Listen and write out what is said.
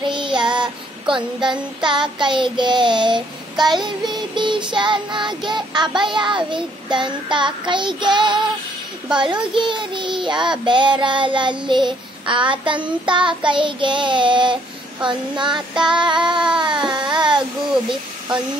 ಕೊಂದಂತ ಕೈಗೆ, ಕಲಿವಿಭೀಷಣಗೆ ಅಭಯವಿದ್ದಂತ ಕೈಗೆ, ಬಲುಗಿರಿಯ ಬೆರಳಲ್ಲಿ ಆತಂತ ಕೈಗೆ, ಹೊನ್ನಾತ ಗೂಬಿ.